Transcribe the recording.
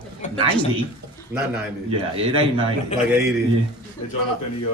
90? Not 90. Yeah, it ain't 90. Like 80. Yeah. Did y'all have any?